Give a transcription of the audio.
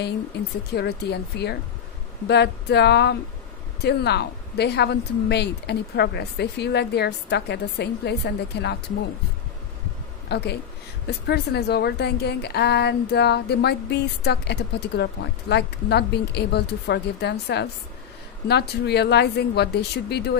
Insecurity and fear. But till now, they haven't made any progress. They feel like they are stuck at the same place and they cannot move. Okay, this person is overthinking and they might be stuck at a particular point, like not being able to forgive themselves, not realizing what they should be doing.